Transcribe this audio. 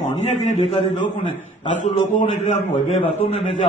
ሆኒያ କିନେ ବେକାରୀ ଲୋକ ને ଆସୁ ଲୋକ ને એટલે આમ હોય બે વાતો ને મેં.